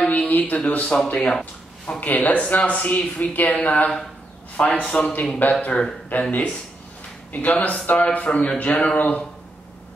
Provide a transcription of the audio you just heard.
We need to do something else. Okay, let's now see if we can find something better than this. We're gonna start from your general.